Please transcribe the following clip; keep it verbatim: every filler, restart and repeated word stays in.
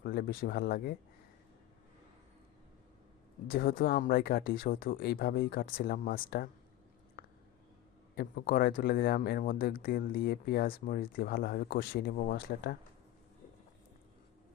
করলে বেশি ভালো লাগে। যেহেতু আমরাই কাটি সেহেতু এইভাবেই কাটছিলাম মাছটা। এরপর কড়াই তুলে দিলাম, এর মধ্যে তেল দিয়ে পেঁয়াজ মরিচ দিয়ে ভালোভাবে কষিয়ে নেব মশলাটা।